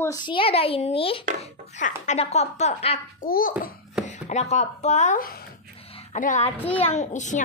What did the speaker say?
Kursi, ada ini, ada koper aku, ada koper, ada laci yang isinya.